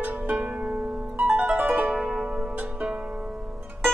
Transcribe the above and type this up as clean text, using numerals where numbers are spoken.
(no speech)